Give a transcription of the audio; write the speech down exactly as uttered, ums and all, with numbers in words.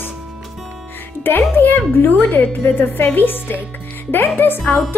Then we have glued it with a Fevistick. Then this outer